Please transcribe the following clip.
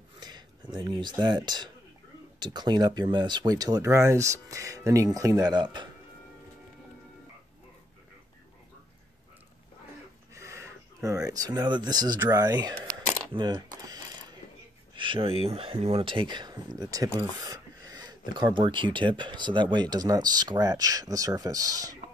And then use that to clean up your mess. Wait till it dries, then you can clean that up. Alright, so now that this is dry, I'm going to show you, and you want to take the tip of the cardboard Q-tip so that way it does not scratch the surface.